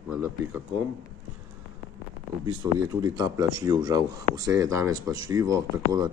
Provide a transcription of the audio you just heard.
ml.com. V bistvu je tudi ta plačljiv, žal, vse je danes plačljivo, tako da.